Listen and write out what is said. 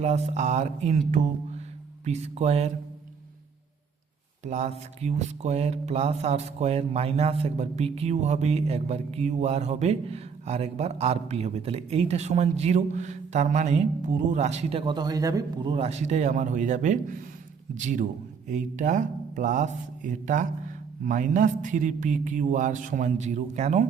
Plus R into P square plus Q square plus R square minus একবার P Q হবে, একবার Q R হবে, আর একবার আর P হবে। তাহলে এইটা সমান জিরো। তার মানে পুরো রাশিটা কত হয়ে যাবে? পুরো রাশিটাই আমার হয়ে যাবে জিরো। এইটা প্লাস এটা minus three P Q R সমান জিরো। কেন?